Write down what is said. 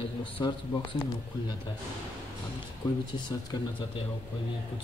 जो search box है ना वो खुल जाता है। आप कोई भी चीज़ सर्च करना चाहते हो, कोई भी कुछ।